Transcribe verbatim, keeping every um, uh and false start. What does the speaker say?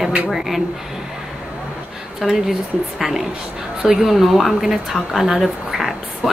Everywhere, and so I'm gonna do this in Spanish. So you know I'm gonna talk a lot of craps.